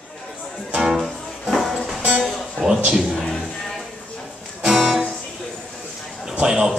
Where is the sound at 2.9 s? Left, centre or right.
Centre.